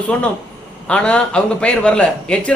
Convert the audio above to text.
சொன்னோம். ஆனா அவங்க பெயர் வரல. எச்.